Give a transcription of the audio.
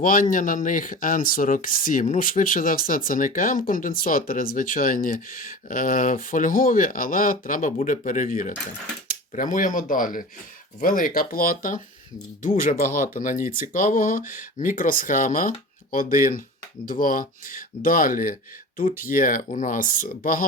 На них N47. Ну, швидше за все, це не КМ-конденсатори, звичайні фольгові, але треба буде перевірити. Прямуємо далі. Велика плата, дуже багато на ній цікавого. Мікросхема 1, 2. Далі тут є у нас багато.